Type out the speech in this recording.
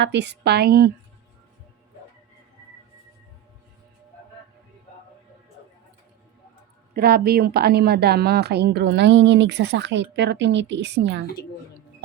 Satisfy. Grabe yung paa ni Madam, mga ka-ingro. Nanginginig sa sakit pero tinitiis niya.